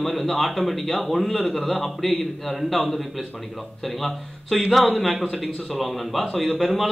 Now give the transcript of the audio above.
மாதிரி வந்து ஆட்டோமேட்டிக்காக ஒன்றில் இருக்கிறத அப்படியே ரெண்டாக வந்து ரீப்ளேஸ் பண்ணிக்கிறோம், சரிங்களா? ஸோ இதான் வந்து மேக்ரோ செட்டிங்ஸ் சொல்லுவாங்க நண்பா. ஸோ இதை பெரும்பாலும்